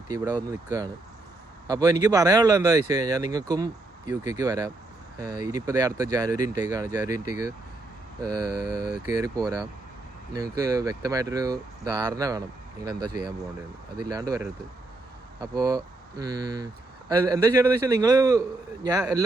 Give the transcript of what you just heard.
ഇവിടെ വന്ന് നിൽക്കുകയാണ്. അപ്പോൾ എനിക്ക് പറയാനുള്ളത് എന്താ വെച്ച് കഴിഞ്ഞാൽ, നിങ്ങൾക്കും UKക്ക് വരാം. ഇനിയിപ്പോൾ ദേ അടുത്ത ജാനുവരി ഇൻടേക്കാണ്. ജാനുവരി ഇൻടേക്ക് കയറി പോരാം. നിങ്ങൾക്ക് വ്യക്തമായിട്ടൊരു ധാരണ വേണം നിങ്ങൾ എന്താ ചെയ്യാൻ പോകേണ്ടതെന്ന്. അതില്ലാണ്ട് വരരുത്. അപ്പോൾ എന്താ ചെയ്യേണ്ടതെന്ന് വെച്ചാൽ, നിങ്ങൾ ഞാൻ എല്ലാ